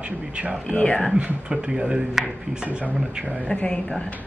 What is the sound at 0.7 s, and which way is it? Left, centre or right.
Speech, left.